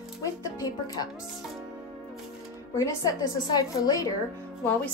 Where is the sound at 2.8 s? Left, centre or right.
Centre.